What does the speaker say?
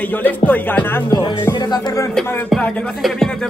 Yo le estoy ganando. Quieres hacerlo encima del track, el base que viene te